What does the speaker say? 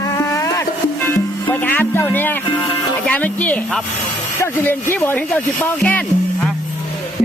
ด ไปถามเจ้าเนี่ย อาจารย์เมื่อกี้ ครับ เจ้าสิเล่นคีย์บอร์ดให้เจ้าสิเป่าแคน ฮะ